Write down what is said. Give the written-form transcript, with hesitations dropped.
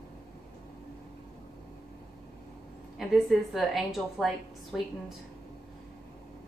And this is the Angel Flake sweetened.